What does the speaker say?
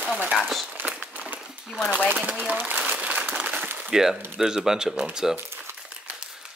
Oh my gosh. You want a wagon wheel? Yeah, there's a bunch of them, so.